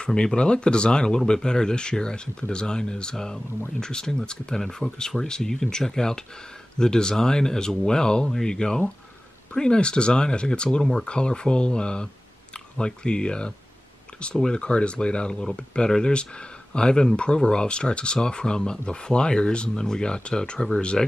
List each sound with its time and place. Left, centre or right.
0.0 s speech: left